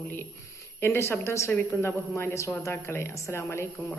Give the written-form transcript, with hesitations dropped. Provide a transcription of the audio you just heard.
എന്റെ ശബ്ദം ശ്രവിക്കുന്ന ബഹുമാന്യ ശ്രോതാക്കളെ, അസ്സലാമു അലൈക്കും.